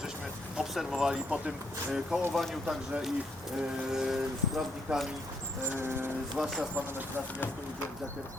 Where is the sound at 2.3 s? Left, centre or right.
Centre.